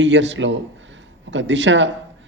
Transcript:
ఇయర్స్లో ఒక దిశ.